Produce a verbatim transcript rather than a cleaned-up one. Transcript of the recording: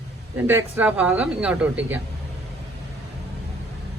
ഇതിന്റെ എക്സ്ട്രാ ഭാഗം ഇങ്ങോട്ട് ഒട്ടിക്കാം.